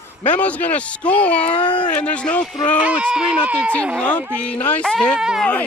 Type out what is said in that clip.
Memo's gonna score, and there's no throw. It's 3-0 Team Lumpy. Nice hit, Brian.